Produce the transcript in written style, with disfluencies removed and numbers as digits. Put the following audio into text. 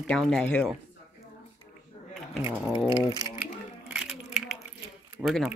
Down that hill. Oh. We're gonna